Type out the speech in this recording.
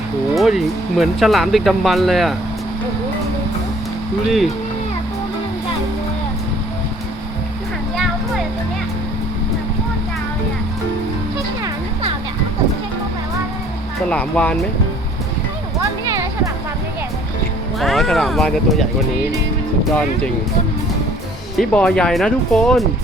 โอ้ยเหมือนฉลามดึกดำบรรพ์เลยอ่ะ ดูดิ เนี่ยตัวมันยังใหญ่เลยอ่ะหางยาวด้วยอะตัวเนี้ยหางโคตรยาวเลยอ่ะใช่ฉลามหรือเปล่าเนี่ยถ้าเกิดไม่ใช่ก็แปลว่า ฉลามวาฬไหม ไม่หนูว่าไม่ใช่นะฉลามวาฬมันใหญ่กว่านี้ อ๋อฉลามวาฬจะตัวใหญ่กว่านี้ สุดยอดจริงๆนี่บ่อใหญ่นะทุกคน